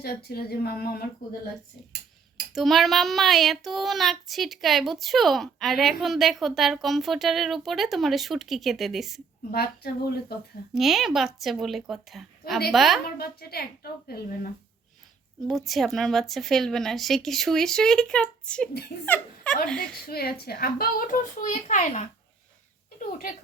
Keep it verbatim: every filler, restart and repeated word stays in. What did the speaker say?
চাচ্ছিল যে মাম্মা আমার ক্ষুদে লাগছে। তোমার মাম্মা এত নাক ছিটকায় বুঝছো, আর এখন দেখো তার কমফোর্টারের উপরে তোমার শুটকি খেতে দিছে। বাচ্চা বলে কথা। হ্যাঁ, বাচ্চা বলে কথা। আব্বা আমার বাচ্চাটা একটাও ফেলবে না। বুঝছি আপনার বাচ্চা ফেলবে না, সে কি শুয়ে শুয়েই খাচ্ছে? অর্ধেক শুয়ে আছে। আব্বা ওঠো, শুয়ে খায় না, একটু উঠে।